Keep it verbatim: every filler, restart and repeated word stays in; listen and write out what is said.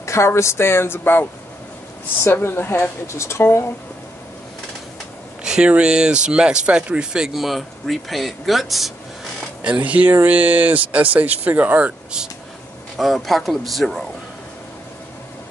Kara stands about seven and a half inches tall. Here is Max Factory Figma repainted Guts. And here is S H Figuarts uh, Apocalypse Zero.